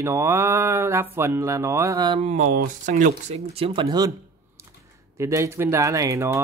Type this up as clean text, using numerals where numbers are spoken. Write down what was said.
Nó đa phần là nó màu xanh lục sẽ chiếm phần hơn. Thì đây viên đá này nó.